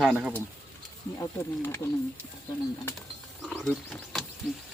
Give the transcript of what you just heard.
ชาตินะครับผม นี่เอาตัวหนึ่งเอาตัวหนึ่งเอาตัวหนึ่งอัน ครึบ